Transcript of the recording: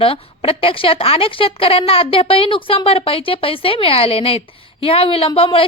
प्रत्यक्षात अनेक शेतकऱ्यांना अद्यापही नुकसान भरपाईचे पैसे मिळाले नाहीत. ह्या विलंबामुळे.